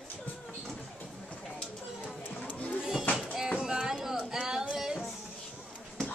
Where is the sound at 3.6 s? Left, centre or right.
Centre.